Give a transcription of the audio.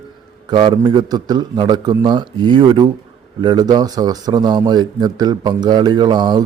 കാർമ്മികത്വത്തിൽ നടക്കുന്ന ഈ ഒരു ലളിതാ സഹസ്രനാമ യജ്ഞത്തിൽ പങ്കാളികളാകുക.